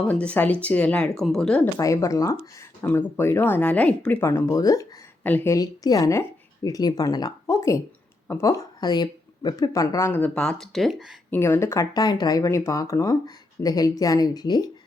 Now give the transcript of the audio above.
வந்து சலிச்சு எல்லாம் எடுக்கும்போது அந்த ஃபைபர்லாம் நம்மளுக்கு போயிடும். அதனால் இப்படி பண்ணும்போது நல்ல ஹெல்த்தியான இட்லி பண்ணலாம். ஓகே, அப்போது அதை எப்படி பண்ணுறாங்கிறத பார்த்துட்டு நீங்கள் வந்து கட்டாயம் ட்ரை பண்ணி பார்க்கணும் இந்த ஹெல்த்தியான இட்லி.